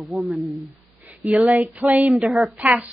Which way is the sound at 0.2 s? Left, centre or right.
Centre.